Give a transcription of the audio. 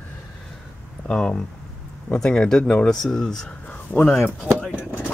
One thing I did notice is when I applied it,